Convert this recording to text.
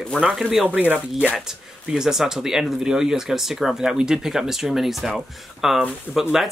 We're not going to be opening it up yet because that's not till the end of the video. You guys got to stick around for that. We did pick up Mystery Minis though. But let's